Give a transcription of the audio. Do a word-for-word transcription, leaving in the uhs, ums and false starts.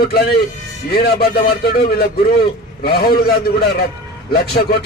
కోట్లని ఈయన అబద్ధం ఆడతాడు. వీళ్ళ గురువు రాహుల్ గాంధీ కూడా లక్ష కోట్ల.